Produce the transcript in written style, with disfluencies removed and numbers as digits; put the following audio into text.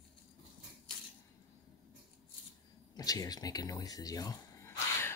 My chair's making noises, y'all.